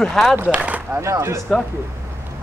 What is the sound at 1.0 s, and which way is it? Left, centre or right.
Speech, right.